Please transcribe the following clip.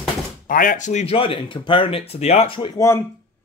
I actually enjoyed it, and comparing it to the Archwick one,